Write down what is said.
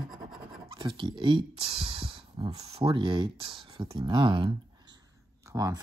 58, 48, 59. Come on,